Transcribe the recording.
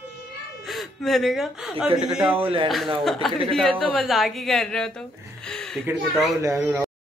मैंने कहा टिकट कटाओ, लाइन बनाओ, टिकट ये तो मजाक ही कर रहे हो तुम। टिकट कटाओ, लाइन बनाओ।